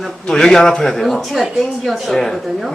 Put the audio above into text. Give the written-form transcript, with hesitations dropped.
또 여기 안 아파야 돼요. 엉치가 땡겼었거든요.